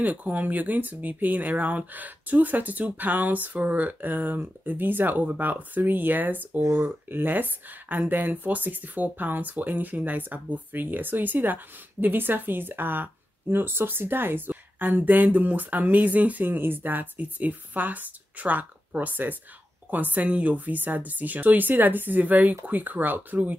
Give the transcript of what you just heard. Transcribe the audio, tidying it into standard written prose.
To come, you're going to be paying around £232 for a visa of about 3 years or less, and then £464 for anything that is above 3 years. So you see that the visa fees are, subsidized. And then the most amazing thing is that it's a fast track process concerning your visa decision. So you see that this is a very quick route through which